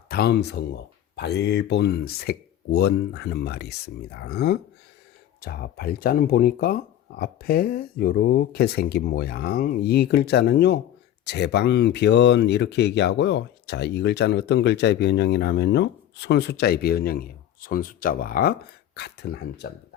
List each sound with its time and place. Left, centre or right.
0.1 s speech: left